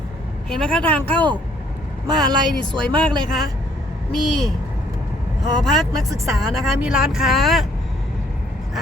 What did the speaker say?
เห็นไหมคะทางเข้า มหาลัยนี่สวยมากเลยค่ะ มี หอพักนักศึกษานะคะ มีร้านค้า